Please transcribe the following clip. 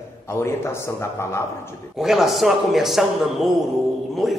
a orientação da palavra de Deus. Com relação a começar um namoro ou